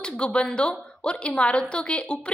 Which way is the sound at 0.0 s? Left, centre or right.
Left.